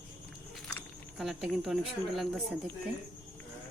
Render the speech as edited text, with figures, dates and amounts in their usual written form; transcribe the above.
কালারটা কিন্তু অনেক সুন্দর লাগতেছে দেখতে।